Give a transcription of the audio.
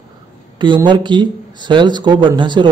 Tumour की sales को बढ़ने से।